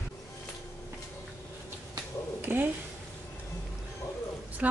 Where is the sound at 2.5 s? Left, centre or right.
Right.